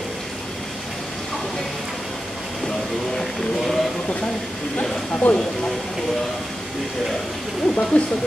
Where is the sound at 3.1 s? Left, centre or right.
Centre.